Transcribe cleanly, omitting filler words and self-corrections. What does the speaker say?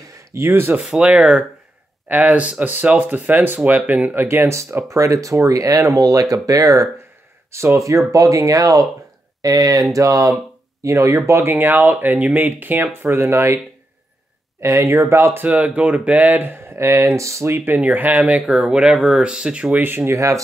Use a flare as a self-defense weapon against a predatory animal like a bear. So if you're bugging out and you're bugging out and you made camp for the night and you're about to go to bed and sleep in your hammock or whatever situation you have.